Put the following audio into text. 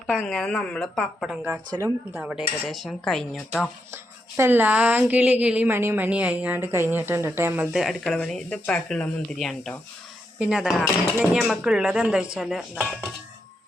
അപ്പം അങ്ങനെ നമ്മൾ പപ്പടം കാച്ചലും ഇതവിടെ ഏകദേശം കഴിഞ്ഞു കേട്ടോ. അപ്പം എല്ലാം കിളി കിളി മണി മണി ആയിങ്ങാണ്ട് കഴിഞ്ഞിട്ടുണ്ട് കേട്ടോ. നമ്മളത് അടുക്കള പണി. ഇത് പാക്കുള്ള മുന്തിരിയാണ് കേട്ടോ. പിന്നെ അതാ, പിന്നെ ഇനി നമുക്കുള്ളത് എന്താ വെച്ചാൽ എന്താ.